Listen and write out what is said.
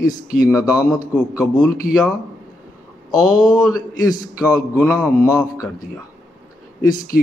इसकी नदामत को कबूल किया और इसका गुनाह माफ़ कर दिया, इसकी।